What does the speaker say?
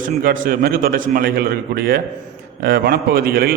Western God's மேற்கு தொடர்ச்சி மலைகள் இருக்கக்கூடிய வனப்பகுதிகளில்.